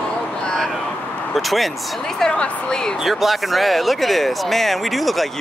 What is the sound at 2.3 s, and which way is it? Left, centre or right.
Speech, centre.